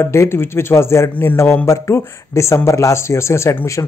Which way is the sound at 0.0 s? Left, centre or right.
Left.